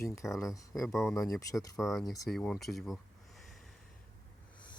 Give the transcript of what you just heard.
Ale chyba ona nie przetrwa, nie chcę jej łączyć, bo